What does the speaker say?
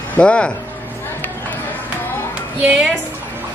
Ma! Yes?